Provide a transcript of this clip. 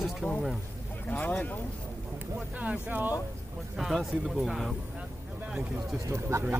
Just coming round. I can't see the ball now. I think he's just off the green.